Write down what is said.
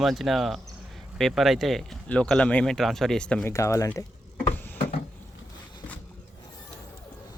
సంబంధించిన పేపర్ అయితే లోకల్లో మేమే ట్రాన్స్ఫర్ చేస్తాం మీకు కావాలంటే.